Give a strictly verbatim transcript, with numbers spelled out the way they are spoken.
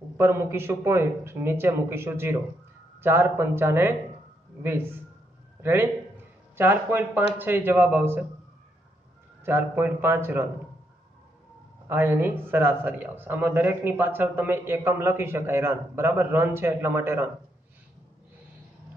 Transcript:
ઉપર મૂકીશું પોઈન્ટ, નીચે મૂકીશું જીરો. ચાર પંચાને વીસ. રેડી? ચાર પોઈન્ટ પાંચ છે એ જવાબ આવશે. ચાર પોઈન્ટ પાંચ રન, આ એની સરાસરી આવશે. આમાં દરેકની પાછળ તમે એકમ લખી શકાય, રન, બરાબર? રન છે એટલા માટે રન.